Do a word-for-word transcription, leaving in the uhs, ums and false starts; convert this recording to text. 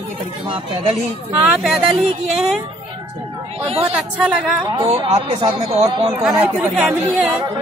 की परिक्रमा आप पैदल ही? हाँ, पैदल ही किए हैं और बहुत अच्छा लगा। तो आपके साथ में तो और कौन कौन है? हमारी पूरी फैमिली है।